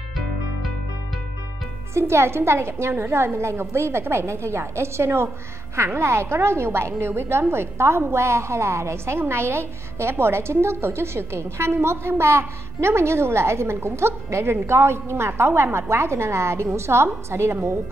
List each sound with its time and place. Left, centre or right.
2.0 s a woman's voice: right